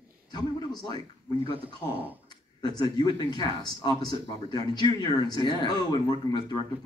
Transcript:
Tell me what it was like when you got the call that said you had been cast opposite Robert Downey Jr. and Sandra Oh and working with director